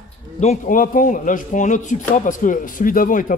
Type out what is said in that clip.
Donc on va prendre, là je prends un autre substrat parce que celui d'avant est un